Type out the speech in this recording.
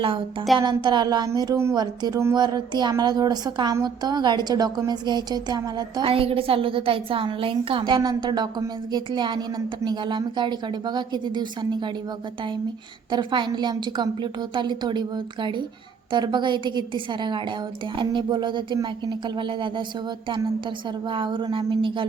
होता. त्यानंतर आलो आम्ही रूमवरती. रूमवरती आम्हाला थोडंसं काम होतं, गाडीचे डॉक्युमेंट्स घ्यायचे होते आम्हाला तर. आणि इकडे चालू होतं ताईचं ऑनलाईन काम. त्यानंतर डॉक्युमेंट्स घेतले आणि नंतर निघालो आम्ही गाडीकडे. बघा किती दिवसांनी गाडी बघत आहे मी. तर फायनली आमची कंप्लीट होत आली थोडी बहुत गाडी. तर बघा इथे किती साऱ्या गाड्या होत्या. यांनी बोलवत होते मेकॅनिकलवाल्या दादासोबत. त्यानंतर सर्व आवरून आम्ही निघालो.